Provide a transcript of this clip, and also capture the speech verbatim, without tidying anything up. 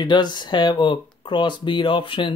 It does have a cross bead option.